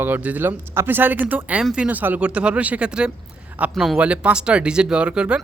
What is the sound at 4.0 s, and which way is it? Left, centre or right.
Speech, right.